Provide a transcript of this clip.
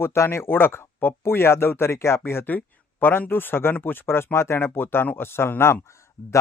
પોતાની ઓળખ પપ્પુ યાદવ તરીકે આપી હતી, પરંતુ સઘન પૂછપરછમાં તેણે પોતાનું અસલ નામ